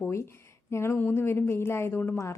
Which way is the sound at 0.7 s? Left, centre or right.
Left.